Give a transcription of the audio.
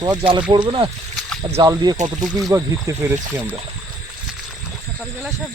তো আর জালে পড়বে না, আর জাল দিয়ে কতটুকুই বা ঘিরতে পেরেছি আমরা। সকালবেলা সব।